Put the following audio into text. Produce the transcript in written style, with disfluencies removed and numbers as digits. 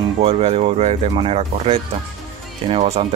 Vuelve a devolver de manera correcta. Tiene bastante.